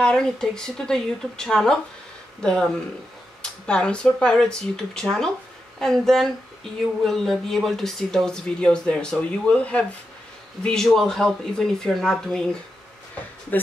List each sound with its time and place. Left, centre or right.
0.0 s speech: centre